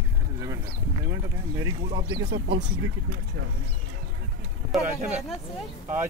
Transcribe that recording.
Lavender है, marigold. आप देखिए सर, पल्सेस भी कितने अच्छे आ रहे हैं। आज।